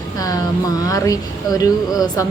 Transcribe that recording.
മാറി ഒരു.